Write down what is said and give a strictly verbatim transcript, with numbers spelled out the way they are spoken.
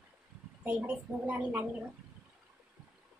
তো এইভাবে স্ক্রুগুলো আমি লাগিয়ে নেব।